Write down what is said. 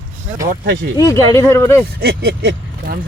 ধর থাইছি। ই গাড়ি ধরবো রে।